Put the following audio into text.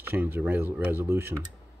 Change the resolution.